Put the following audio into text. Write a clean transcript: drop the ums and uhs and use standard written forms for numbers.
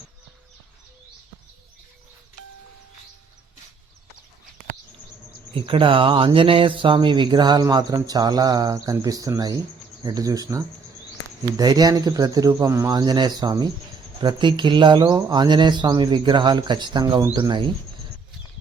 ఇక్కడ ఆంజనేయ స్వామి విగ్రహాలు మాత్రం చాలా కనిపిస్తున్నాయి ఎటు చూసినా. ఈ ధైర్యానికి ప్రతిరూపం ఆంజనేయ స్వామి. ప్రతి కిల్లాలో ఆంజనేయ స్వామి విగ్రహాలు ఖచ్చితంగా ఉంటున్నాయి.